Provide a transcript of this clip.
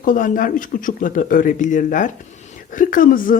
Olanlar 3,5'la da örebilirler. Hırkamızın